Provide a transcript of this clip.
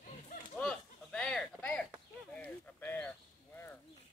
Look, a bear. A bear. A bear. A bear. Where?